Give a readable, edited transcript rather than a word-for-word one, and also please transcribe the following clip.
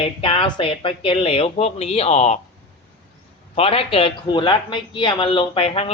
กาวเศษประเก็นเหลวพวกนี้ออก เพราะถ้าเกิดขูดแล้วไม่เกลี้ยงมันลงไปข้าง